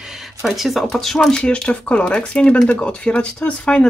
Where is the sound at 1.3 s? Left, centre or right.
Centre.